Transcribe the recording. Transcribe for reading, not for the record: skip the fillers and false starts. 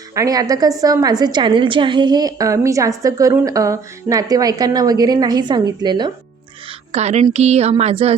आणि आता कसं माझं चॅनल जे आहे हे मी जास्त करून नातेवाईकांना वगैरे नाही सांगितलेलं, कारण की माझं.